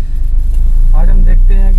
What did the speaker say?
आज हम देखते हैं।